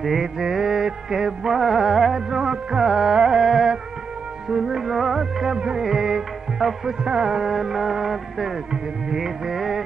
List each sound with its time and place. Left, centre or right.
0.0 s music: centre
0.4 s music: centre
2.3 s music: centre